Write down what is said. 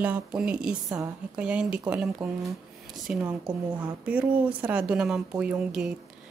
Wala po ni isa. Kaya hindi ko alam kung sino ang kumuha. Pero sarado naman po yung gate.